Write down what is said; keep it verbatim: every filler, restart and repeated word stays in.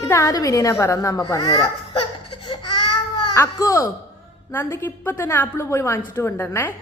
ഇതാര് ബനിയനാ പറഞ്ഞ അമ്മ പറഞ്ഞുതരാം. അക്കു, നന്ദിക്ക് ഇപ്പൊ തന്നെ ആപ്പിള് പോയി വാങ്ങിച്ചിട്ട് കൊണ്ടുവരണേ.